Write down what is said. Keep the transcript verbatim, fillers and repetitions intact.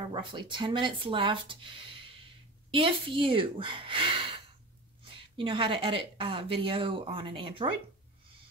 Roughly ten minutes left. If you, you know how to edit a video on an Android,